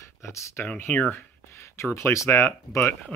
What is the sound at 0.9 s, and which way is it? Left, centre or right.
Speech, left.